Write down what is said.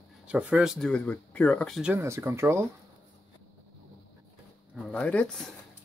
So first do it with pure oxygen as a control. And light it.